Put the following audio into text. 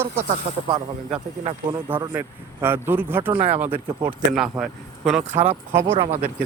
সতর্কতার সাথে পার হবেন, যাতে কিনা কোনো ধরনের দুর্ঘটনায় আমাদেরকে পড়তে না হয়, কোনো খারাপ খবর আমাদেরকে।